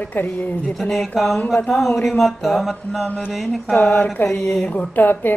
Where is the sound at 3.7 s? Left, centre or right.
Left.